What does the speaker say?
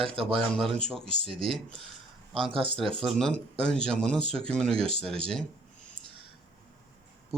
Özellikle bayanların çok istediği ankastre fırının ön camının sökümünü göstereceğim.